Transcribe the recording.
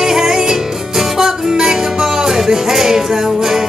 Hey, what can make a boy behave that way?